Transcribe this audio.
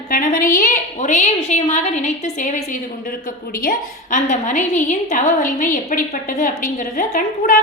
கணவனையே ஒரே விஷயமாக நினைத்து சேவை செய்து கொண்டிருக்கக்கூடிய அந்த மனைவியின் தவ வலிமை எப்படிப்பட்டது அப்படிங்கிறத கண்கூடாக.